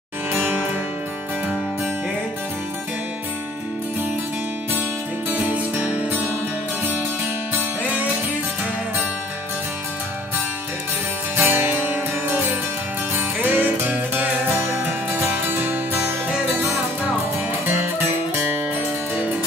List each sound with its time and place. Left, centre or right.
0.3 s music: right
5.3 s music: right
11.3 s music: right
14.8 s music: right
18.3 s music: right